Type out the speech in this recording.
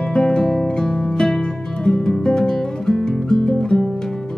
(no speech)